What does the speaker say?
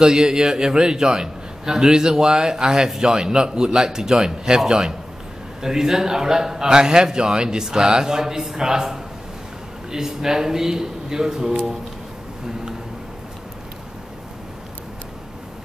So you have already joined. The reason why I have joined, not would like to join, have joined. The reason I would like I have joined this class. I joined this class is mainly due to.